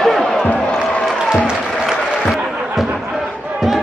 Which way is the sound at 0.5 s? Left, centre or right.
Left.